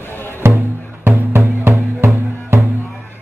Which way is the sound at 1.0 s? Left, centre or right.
Right.